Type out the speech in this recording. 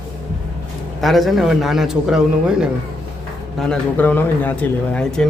તારે છે ને હવે નાના છોકરાઓનું હોય ને, નાના છોકરાઓનું હોય ત્યાંથી લેવાય, અહીંથી.